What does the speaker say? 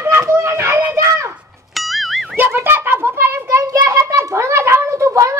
તું એને હારે જા. કે બટા, તાર પપ્પા એમ કહીને ગયા હે તાર ભણવા જવાનું, તું ભણવા.